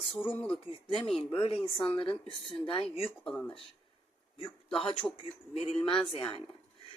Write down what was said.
Sorumluluk yüklemeyin. Böyle insanların üstünden yük alınır. Yük, daha çok yük verilmez yani.